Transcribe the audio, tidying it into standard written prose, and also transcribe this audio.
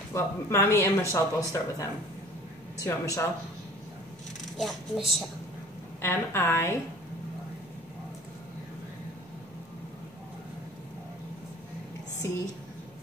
Well, Mommy and Michelle both start with M. Do you want Michelle? Yeah, Michelle. M I C.